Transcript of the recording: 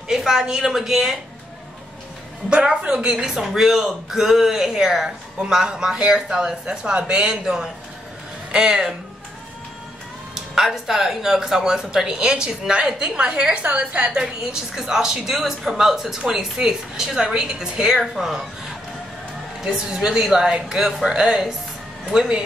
If I need them again. But I'm finna get me some real good hair with my hairstylist. That's what I've been doing. And I just thought, you know, because I wanted some 30 inches. And I didn't think my hairstylist had 30 inches because all she do is promote to 26. She was like, where you get this hair from? This was really like good for us women.